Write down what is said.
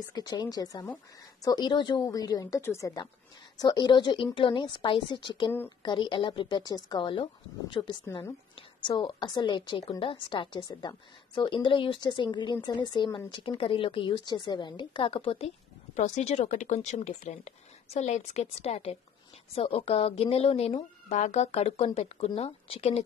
Change చేసాము. So ఈరోజు video ఏంటో చూసేద్దాం. సో ఈరోజు ఇంట్లోనే spicy chicken curry ఎలా ప్రిపేర్ చేసుకోవాలో చూపిస్తున్నాను. సో అసలు లేట్ చేయకుండా స్టార్ట్ చేసేద్దాం. సో ఇందులో యూస్ చేసే ఇంగ్రీడియంట్స్ అన్ని సేమ్ మన చికెన్ కర్రీలోకి యూస్ చేసేవండి, కాకపోతే ప్రొసీజర్ ఒకటి కొంచెం different. So let's get started. So ఒక గిన్నెలో నేను బాగా కడుక్కొని పెట్టుకున్న చికెన్ని